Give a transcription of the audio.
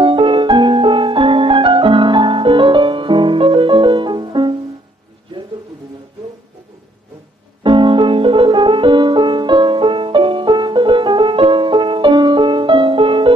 Izquierdo, culminación o.